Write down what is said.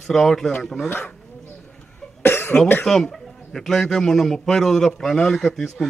రావట్లేదు అంటున్నారు. ప్రభుత్వం ఎట్లయితే మొన్న 30 రోజుల ప్రణాళిక తీసుకుంది.